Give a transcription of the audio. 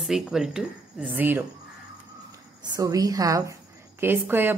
Is equal to 0. So we have k square.